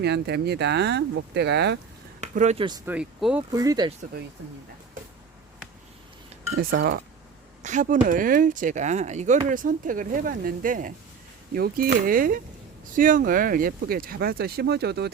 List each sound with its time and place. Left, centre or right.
0.0 s speech: right
2.2 s speech: right; by 3.4 s centre
3.5 s speech: centre
7.6 s speech: right